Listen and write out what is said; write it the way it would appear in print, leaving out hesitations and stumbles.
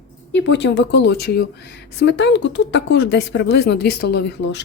І потім виколочую сметанку, тут також десь приблизно 2 столові ложки.